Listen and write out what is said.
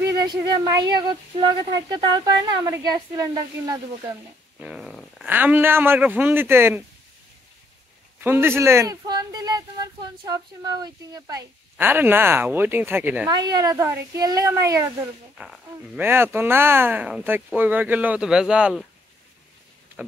বিদেশে যে মাইয়া লগে থাকতে তাল পায় না, আমার গ্যাস সিলিন্ডার কিনা দেবো কেমনে? আমনে আমার একটা ফোন দিতেন, ফোন দিছিলেন? ফোন দিলে তোমার ফোন সব সময় ওয়েটিং এ পাই। আরে না, ওয়েটিং থাকি না। মাইয়ারা ধরে, কে লেগে মাইয়ারা ধরবো? মেয়ে তো না, তাই কইবার গেলেও তো ভেজাল।